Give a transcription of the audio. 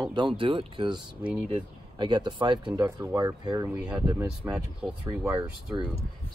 Don't do it, because we needed, I got the 5 conductor wire pair and we had to mismatch and pull 3 wires through.